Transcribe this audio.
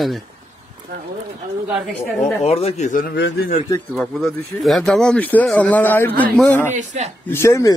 Yani. Ha, onun kardeşlerinde. Oradaki senin beğendiğin erkekti. Bak bu da dişi. Ya tamam işte, onları ayırdık mı? İşte. Şey mi?